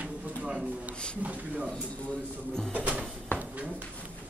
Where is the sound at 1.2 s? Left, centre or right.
Right.